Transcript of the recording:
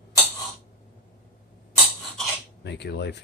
Make your life